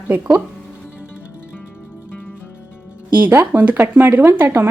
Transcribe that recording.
ಹಾಕಬೇಕು. ಈಗ ಒಂದು ಕಟ್ ಮಾಡಿರುವಂಥ ಟೊಮ್ಯಾಟೊ.